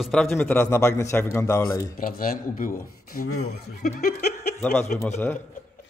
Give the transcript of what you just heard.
Sprawdzimy teraz na bagnecie, jak wygląda olej. Sprawdzałem, ubyło. Ubyło coś, nie? Zobaczmy może.